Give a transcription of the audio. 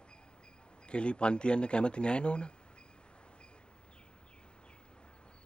කෙලි පන්ති යන්න කැමති නෑ නෝනා.